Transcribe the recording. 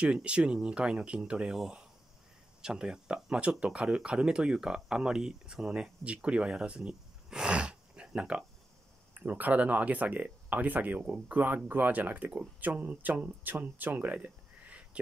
週に2回の筋トレをちゃんとやった。まあちょっと軽めというか、あんまりそのね、じっくりはやらずに、なんか、体の上げ下げ、上げ下げをこう、グワグワじゃなくて、こう、ちょんちょんちょんちょんぐらいで。